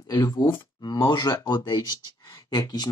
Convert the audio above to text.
Lwów może odejść jakiś